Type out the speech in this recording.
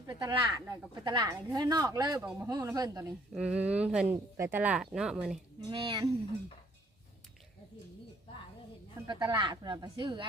ไปตลาดหน่อยก็ไปตลาดหน่อยคือข้างนอกเลยบอกมาฮู้นะเพิ่นตอนนี้ อืมเพิ่นไปตลาดเนาะมื้อนี้ แม่น เพิ่นไปตลาดเพิ่นเอาไปซื้อ